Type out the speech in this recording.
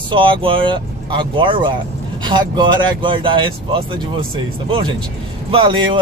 Só agora aguardar a resposta de vocês, tá bom, gente? Valeu.